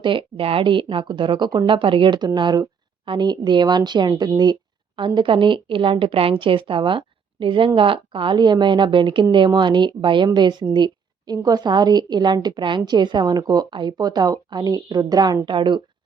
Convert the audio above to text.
Daddy నాకు దొరకకుండా పరిగెడుతున్నారు అని దేవాన్షి అంటుంది. అందుకని ఇలాంటి ప్రాంక్ చేస్తావా? నిజంగా కాలు ఏమైనా బెనికిందేమో అని భయం వేసింది. ఇంకోసారి ఇలాంటి ప్రాంక్ చేసావనుకో అయిపోతావు అని రుద్ర అంటాడు.